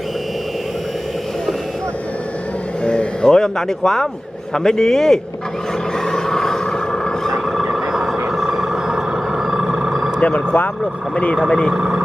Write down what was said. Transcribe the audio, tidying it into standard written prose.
เออโอ้ยอมตังดีความทำให้ดี เนี่ยมันความลูกทำไม่ดีทำไม่ดี